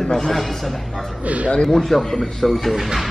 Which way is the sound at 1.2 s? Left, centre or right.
Right.